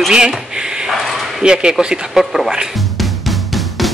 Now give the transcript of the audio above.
Bien. Y aquí hay cositas por probar.